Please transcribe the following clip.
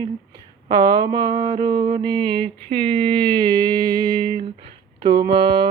আমার নিখিল তোমার।